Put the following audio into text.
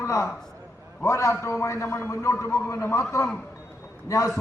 പോരാട്ടവുമായി നമ്മൾ മുന്നോട്ട് പോകുമെന്ന് മാത്രം ഞാൻ.